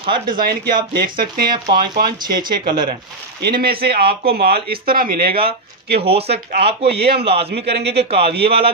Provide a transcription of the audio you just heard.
हर design के आप देख सकते हैं 5-5 6-6 कलर हैं। इनमें से आपको माल इस तरह मिलेगा कि हो सकता आपको ये हम लाजमी करेंगे कि काविये वाला।